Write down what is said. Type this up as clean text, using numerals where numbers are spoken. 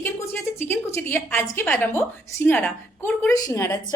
Chicken কুচি আছে, chicken কুচি দিয়ে আজকে বানাবো সিঙ্গারা, কুরকুরে সিঙ্গারা।